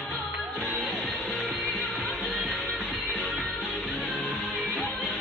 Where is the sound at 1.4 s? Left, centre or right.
Left.